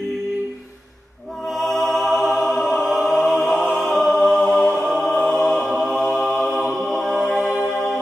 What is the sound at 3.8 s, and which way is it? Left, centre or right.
Choir, centre.